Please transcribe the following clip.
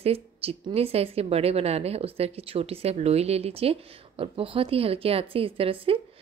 जितनी साइज़ के बड़े बनाने हैं उस तरह की छोटी सी आप लोई ले लीजिए और बहुत ही हल्के हाथ से इस तरह से।